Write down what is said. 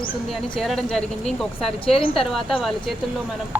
అని చేరడం జరిగింది. ఇంకొకసారి చేరిన తర్వాత వాళ్ళ చేతుల్లో మనం